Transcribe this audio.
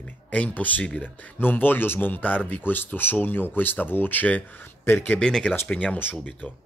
È impossibile. Non voglio smontarvi questo sogno, questa voce, perché è bene che la spegniamo subito.